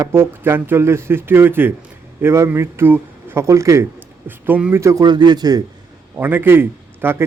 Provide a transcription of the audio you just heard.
ব্যাপক চাঞ্চল্যের সৃষ্টি হয়েছে। এবার মৃত্যু সকলকে স্তম্ভিত করে দিয়েছে। অনেকেই তাকে।